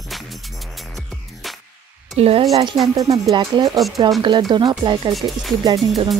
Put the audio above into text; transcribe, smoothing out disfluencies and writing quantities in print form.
Lower lash line पर मैं black colour और ब्राउन कलर दोनों अप्लाई करके इसकी ब्लेंडिंग करूँगी।